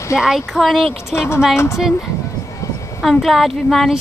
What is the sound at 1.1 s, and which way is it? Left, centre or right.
Speech, left.